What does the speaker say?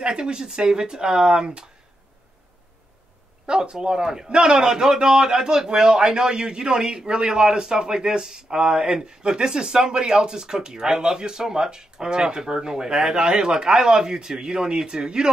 I think we should save it. No, it's a lot on you. No, don't, no. Look, Will, I know you don't eat really a lot of stuff like this. And look, this is somebody else's cookie, right? I love you so much. I'll take the burden away from you. Hey, look, I love you too. You don't need to. You don't.